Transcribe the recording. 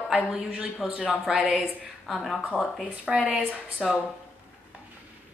I will usually post it on Fridays, and I'll call it Face Fridays. So.